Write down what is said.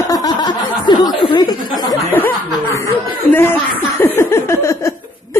So quick. Next.